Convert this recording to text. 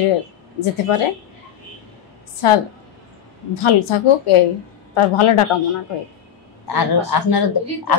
যেতে পারে। স্যার ভালো থাকুক, এই তার ভালোটা কামনা করি। আর আপনারা।